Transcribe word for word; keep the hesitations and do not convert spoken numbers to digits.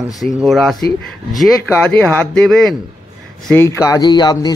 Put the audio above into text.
সিংহ রাশি, যে কাজে হাত দেবেন সেই কাজেই আপনি।